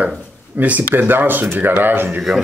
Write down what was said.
nesse pedaço de garagem, digamos.